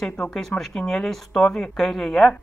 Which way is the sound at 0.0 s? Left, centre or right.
Centre.